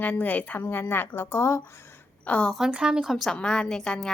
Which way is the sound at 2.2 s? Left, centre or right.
Left.